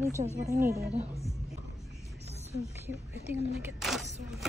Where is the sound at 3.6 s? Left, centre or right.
Centre.